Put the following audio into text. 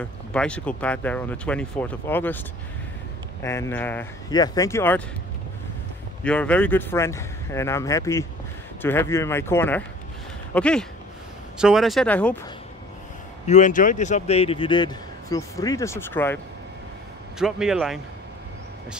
Bicycle path there on the 24th of August. And yeah, thank you, Art. You're a very good friend, and I'm happy to have you in my corner. Okay, so what I said, I hope you enjoyed this update. If you did, feel free to subscribe, drop me a line. I